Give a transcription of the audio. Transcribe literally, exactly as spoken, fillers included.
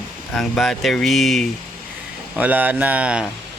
Ang battery. Wala na.